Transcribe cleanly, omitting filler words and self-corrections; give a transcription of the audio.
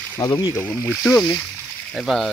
Nó giống như kiểu mùi tương ấy. Đấy, và.